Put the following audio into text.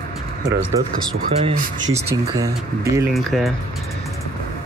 Раздатка сухая, чистенькая, беленькая.